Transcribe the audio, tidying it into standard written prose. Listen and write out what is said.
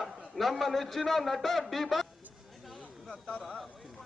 ನಮ್ಮ ನೆಚ್ಚಿನ ನಟ ಡಿ.